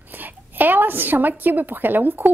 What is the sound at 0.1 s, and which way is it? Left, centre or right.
A woman's voice, right.